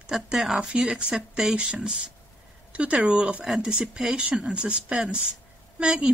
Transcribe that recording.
that there are few exceptions to the rule of anticipation and suspense, making.